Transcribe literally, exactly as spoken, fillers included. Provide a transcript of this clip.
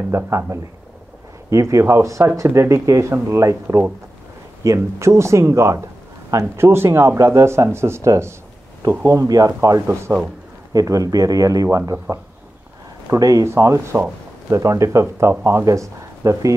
In the family. If you have such dedication like Ruth in choosing God and choosing our brothers and sisters to whom we are called to serve, it will be really wonderful. Today is also the twenty-fifth of August, the feast.